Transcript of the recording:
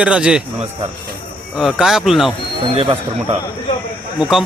राजे. नमस्कार. काय आपलं नाव? संजय भास्कर मुटाळ. मुक्काम.